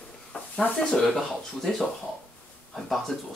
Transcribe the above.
那这首有一个好处，这首吼很棒，是左。